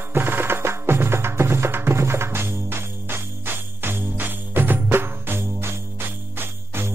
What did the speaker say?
(no speech)